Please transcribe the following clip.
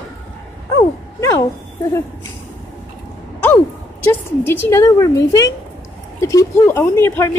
Oh, no. Oh, Justin, did you know that we're moving? The people who own the apartment